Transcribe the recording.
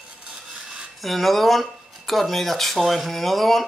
And another one. God me, that's fine. And another one.